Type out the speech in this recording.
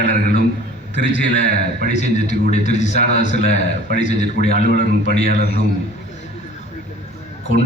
பணியாளர்களும் திருச்சியில் பணி செஞ்சுட்டு கூடிய திருச்சி சாரதாஸில் பணி செஞ்சிருக்கக்கூடிய அலுவலர்களும் பணியாளர்களும்.